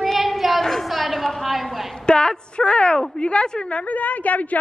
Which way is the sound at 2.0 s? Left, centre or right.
Centre.